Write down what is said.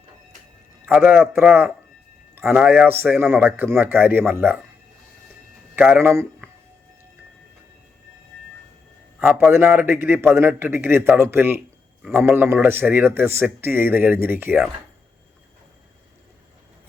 അത് അത്ര അനായാസേന നടക്കുന്ന കാര്യമല്ല. കാരണം ആ 16 ഡിഗ്രി 18 ഡിഗ്രി തണുപ്പിൽ നമ്മൾ നമ്മളുടെ ശരീരത്തെ സെറ്റ് ചെയ്ത് കഴിഞ്ഞിരിക്കുകയാണ്.